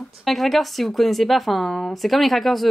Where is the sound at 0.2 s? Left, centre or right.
Centre.